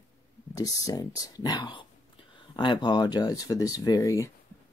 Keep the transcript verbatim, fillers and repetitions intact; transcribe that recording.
Descent. Now, I apologize for this very